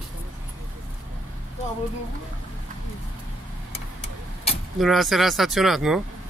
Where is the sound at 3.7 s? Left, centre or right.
Centre.